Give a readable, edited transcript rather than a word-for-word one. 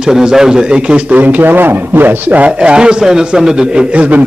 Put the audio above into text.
Telling his audience that AK stay in Carolina. Yes. Still saying that something that has been